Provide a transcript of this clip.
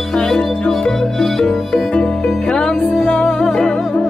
Behind the door comes love.